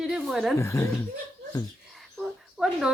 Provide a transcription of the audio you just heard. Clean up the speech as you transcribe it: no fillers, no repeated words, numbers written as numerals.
ได้มื้อนั้น วันโด